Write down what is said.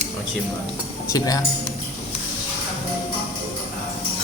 ลองชิมก่อน ชิมเลยฮะ